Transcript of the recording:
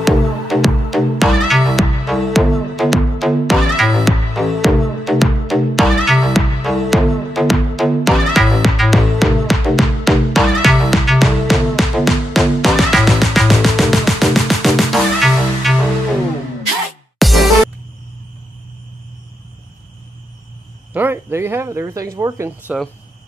All right, there you have it. Everything's working. So.